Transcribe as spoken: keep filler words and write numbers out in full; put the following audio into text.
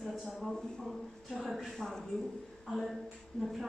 Pracował i on trochę krwawił, ale naprawdę.